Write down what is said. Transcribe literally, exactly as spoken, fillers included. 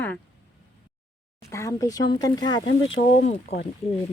ตามไปชมกันค่ะท่านผู้ชมก่อนอื่น